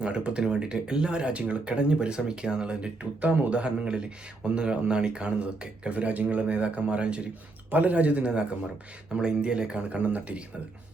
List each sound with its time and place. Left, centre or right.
0.0 s speech: right